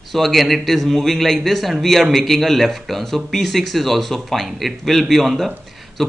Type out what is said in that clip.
So again, it is moving like this and we are making a left turn. So P6 is also fine. It will be on the, so